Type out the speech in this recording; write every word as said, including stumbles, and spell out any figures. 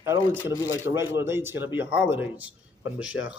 Not only it's going to be like a regular day, it's going to be a holidays when Mashiach.